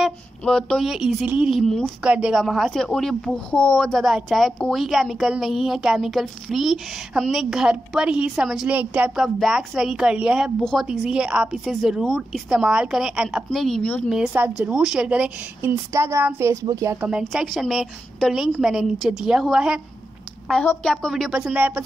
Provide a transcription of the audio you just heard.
तो ये easily remove कर देगा वहाँ से। और ये बहुत ज़्यादा अच्छा है, कोई केमिकल नहीं है, केमिकल फ्री। हमने घर पर ही समझ लें एक टाइप का वैक्स रेडी कर लिया है। बहुत इजी है, आप इसे ज़रूर इस्तेमाल करें एंड अपने रिव्यूज़ मेरे साथ ज़रूर शेयर करें इंस्टाग्राम, फेसबुक या कमेंट सेक्शन में। तो लिंक मैंने नीचे दिया हुआ है। I hope कि आपको वीडियो पसंद आया।